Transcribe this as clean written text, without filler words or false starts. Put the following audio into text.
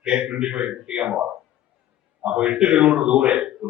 K25 പൊട്ടിക്കാൻ പോവാണ്. അപ്പൊ 8 കിലോമീറ്റർ ദൂരെ.